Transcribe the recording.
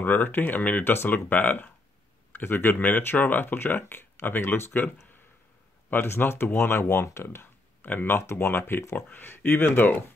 Rarity. I mean, it doesn't look bad. It's a good miniature of Applejack. I think it looks good. But it's not the one I wanted and not the one I paid for. Even though